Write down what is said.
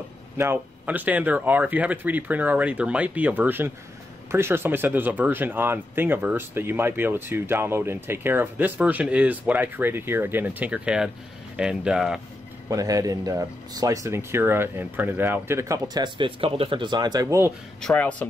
Now, understand there are, if you have a 3D printer already, there might be a version. Pretty sure somebody said there's a version on Thingiverse that you might be able to download and take care of. This version is what I created here, again, in Tinkercad, and went ahead and sliced it in Cura and printed it out. Did a couple test fits, a couple different designs. I will try out some